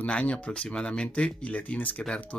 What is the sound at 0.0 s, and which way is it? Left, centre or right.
Speech, left.